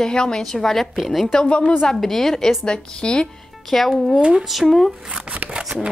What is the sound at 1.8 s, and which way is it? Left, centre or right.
Speech, centre.